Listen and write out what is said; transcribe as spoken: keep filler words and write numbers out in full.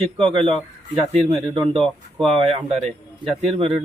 শিক্ষক হইল জাতির মেরুদণ্ড কোয়া হয় আমরারে জাতির মেরুদণ্ড।